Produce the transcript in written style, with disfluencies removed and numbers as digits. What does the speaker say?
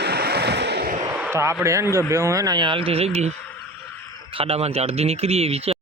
તો આપણે હે ને જો ભેહું હે ને અહીંયા હાલતી થઈ ગઈ, ખાડામાંથી અડધી નીકળી એવી છે.